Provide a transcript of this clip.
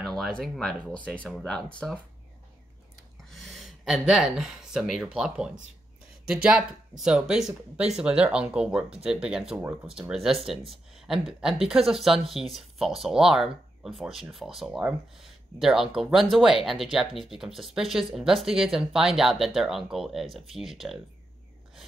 Analyzing, might as well say some of that and stuff. And then some major plot points. So basically their uncle begins to work with the resistance, and because of Sunhee's false alarm, unfortunate false alarm, their uncle runs away, and the Japanese become suspicious, investigate, and find out that their uncle is a fugitive.